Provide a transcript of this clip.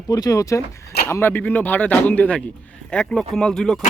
পরিচয় হচ্ছে আমরা বিভিন্ন ভাড়ায় দাদন দিয়ে থাকি, 1 লক্ষ মাল, 2 লক্ষ।